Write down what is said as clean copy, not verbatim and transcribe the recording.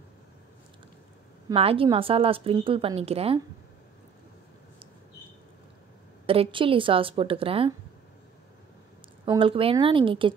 Maggi masala sprinkle பண்ணிக்கிறேன். Red chilli sauce போட்டுக்கிறேன். உங்களுக்கு வேணும்னா நீங்கள்.